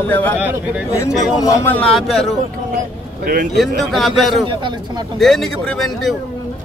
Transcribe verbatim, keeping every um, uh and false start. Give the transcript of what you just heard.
లేవా? ఎందుకు మమ్మల్ని ఆపారు? ఎందుకు ఆపారు? దేనికి ప్రివెంటివ్?